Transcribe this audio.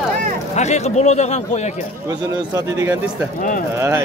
Haqiqiy bo'ladigan qo'y aka. O'zini o'zi sotadigan deysizda. Ha.